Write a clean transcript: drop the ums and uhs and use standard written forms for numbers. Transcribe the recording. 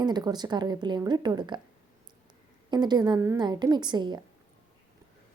എന്നിട്ട് കുറച്ച് കറിവേപ്പിലയും കൂടി ഇട്ട് കൊടുക്കുക. എന്നിട്ട് ഇത് നന്നായിട്ട് മിക്സ് ചെയ്യുക.